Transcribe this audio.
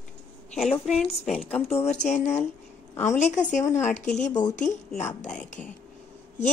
Hello friends, welcome to our channel. आंवले का seven heart के लिए बहुत ही लाभदायक है। ये।